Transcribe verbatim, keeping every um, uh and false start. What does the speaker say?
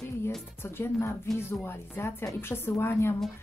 Jest codzienna wizualizacja i przesyłania mu.